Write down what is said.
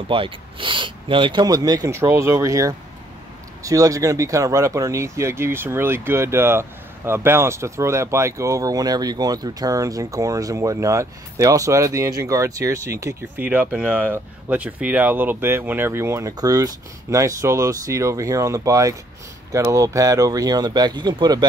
The bike. Now they come with mid controls over here, so your legs are going to be kind of right up underneath you, give you some really good balance to throw that bike over whenever you're going through turns and corners and whatnot. They also added the engine guards here, so you can kick your feet up and let your feet out a little bit whenever you're wanting to cruise. Nice solo seat over here on the bike. Got a little pad over here on the back. You can put a